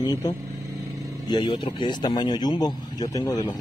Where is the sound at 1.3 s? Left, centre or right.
Left.